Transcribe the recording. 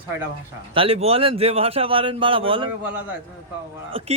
ছয়টা ভাষা। তাহলে বলেন, যে ভাষা পারেন বাড়া বলেন। ওইভাবে বলা যায়, তুমি পাও বাড়া। কি?